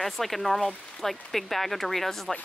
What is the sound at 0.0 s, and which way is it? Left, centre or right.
Speech, centre.